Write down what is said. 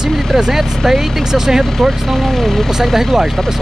Acima de 300, daí tem que ser sem redutor, que senão não consegue dar regulagem, tá, pessoal?